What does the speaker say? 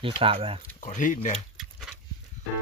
ယသးဝဲ ကိးထံၣ်န့ၣ်.